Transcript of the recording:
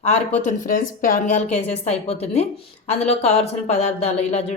ఆరిపోతుంది ఫ్రెండ్స్. ప్యాన్గాలకి వేసేస్తే అయిపోతుంది. అందులో కావాల్సిన పదార్థాలు ఇలా.